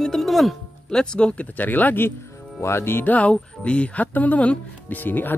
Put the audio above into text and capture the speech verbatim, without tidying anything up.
Ini teman-teman. Let's go, kita cari lagi. Wadidaw, lihat teman-teman, di sini ada.